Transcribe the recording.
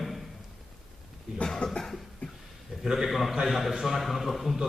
y lo malo. Espero que conozcáis a personas con otros puntos.